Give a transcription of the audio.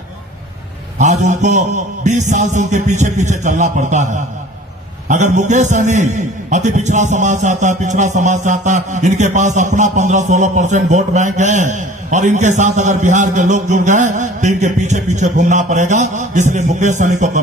आज उनको 20 साल से उनके पीछे पीछे चलना पड़ता है। अगर मुकेश सहनी अति पिछड़ा समाज से आता है, पिछड़ा समाज से आता है, इनके पास अपना 15-16% वोट बैंक है और इनके साथ अगर बिहार के लोग जुड़ गए तो इनके पीछे पीछे घूमना पड़ेगा। इसलिए मुकेश सहनी को।